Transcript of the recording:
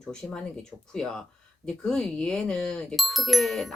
조심하는 게 좋고요. 이제 그 위에는 이제 크게.